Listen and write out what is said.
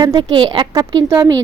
এখান থেকে 1 কাপ কিন্তু আমি